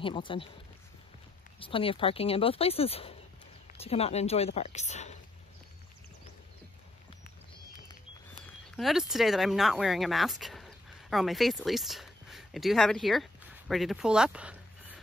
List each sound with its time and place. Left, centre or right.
0.0 s speech: centre
1.6 s speech: centre
8.7 s speech: centre